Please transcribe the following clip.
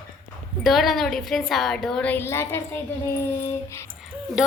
Door ನೋಡಿ friends, ಆ door ಇಲ್ಲ ಆಟ ಆಡ್ತಾ ಇದ್ದಾಳೆ.